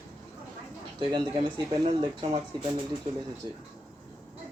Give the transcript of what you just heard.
তো এখান থেকে আমি সি প্যানেল দেখছো, আমার সি প্যানেলটি চলে এসেছে।